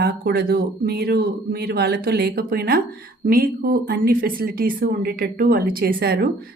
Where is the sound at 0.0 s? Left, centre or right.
Right.